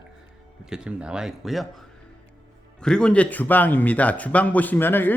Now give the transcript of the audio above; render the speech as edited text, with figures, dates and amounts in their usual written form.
이렇게 지금 나와 있고요. 그리고 이제 주방입니다. 주방 보시면은